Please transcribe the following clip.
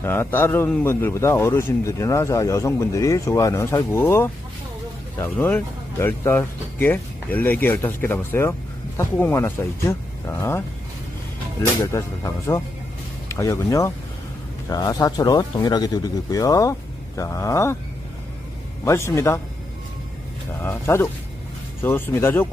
자, 다른 분들보다 어르신들이나 자, 여성분들이 좋아하는 살구. 자, 오늘 15개, 14개, 15개 담았어요. 탁구공 하나 사이즈. 자, 14개, 15개 담아서 가격은요. 자, 4,000원 동일하게 드리고 있고요. 자, 맛있습니다. 자, 자두 좋습니다. 좋고.